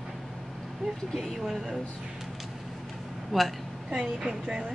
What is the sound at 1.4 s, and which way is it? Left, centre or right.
Speech, centre.